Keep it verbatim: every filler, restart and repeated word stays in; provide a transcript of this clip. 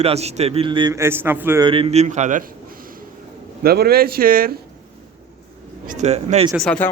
Biraz işte bildiğim, esnaflığı öğrendiğim kadar. Добрый вечер. İşte neyse satan.